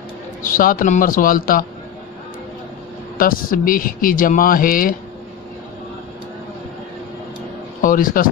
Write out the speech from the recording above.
7 number सवाल था, तस्बीह की जमा है और इसका।